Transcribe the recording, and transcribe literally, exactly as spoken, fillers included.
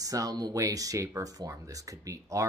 Some way, shape, or form. This could be art.